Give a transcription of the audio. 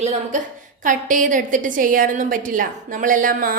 നമുക്ക് കട്ട് ചെയ്തെടുത്തിട്ട് ചെയ്യാനൊന്നും പറ്റില്ല. നമ്മളെല്ലാം.